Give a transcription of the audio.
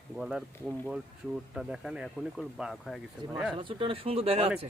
গলার কম্বল চোটটা দেখান, এখনই কল বাঘ হয়ে গেছে ভাই। মাশাআল্লাহ, চুটটা অনেক সুন্দর দেখা যাচ্ছে।